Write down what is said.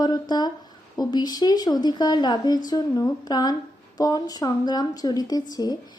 ও বিশেষ অধিকার লাভের জন্য প্রাণপণ সংগ্রাম চলিতেছে।